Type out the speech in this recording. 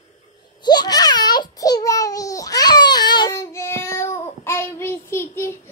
A, B, C, D.